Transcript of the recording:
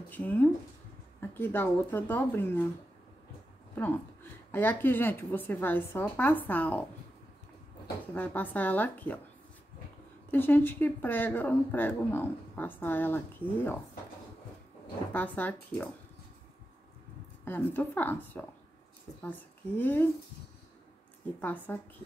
Aqui dá outra dobrinha. Pronto. Aí, aqui, gente, você vai só passar, ó. Você vai passar ela aqui, ó. Tem gente que prega, eu não prego, não. Passar ela aqui, ó. E passar aqui, ó. Aí é muito fácil, ó. Você passa aqui e passa aqui.